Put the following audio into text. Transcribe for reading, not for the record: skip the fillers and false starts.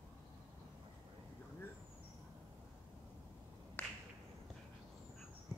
Dernier.